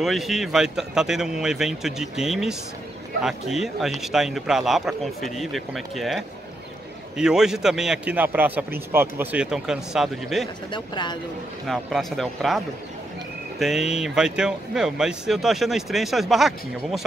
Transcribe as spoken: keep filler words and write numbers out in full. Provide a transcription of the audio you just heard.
Hoje vai tá, tá tendo um evento de games aqui, a gente tá indo pra lá pra conferir, ver como é que é. E hoje também aqui na praça principal, que vocês já estão cansados de ver. Praça del Prado. Na Praça del Prado, tem, vai ter um... Meu, mas eu tô achando estranho essas barraquinhas. Eu vou mostrar.